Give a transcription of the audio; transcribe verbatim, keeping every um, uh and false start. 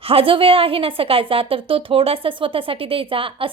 हा जो वेळ आहे ना सकाळचा, तर तो थोडासा स्वतःसाठी द्यायचा.